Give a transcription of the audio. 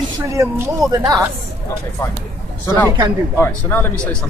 Trillion more than us. Okay, fine. So he can do that. All right. So now let me say something.